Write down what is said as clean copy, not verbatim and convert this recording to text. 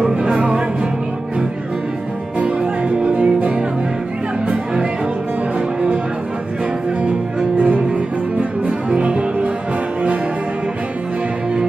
Now.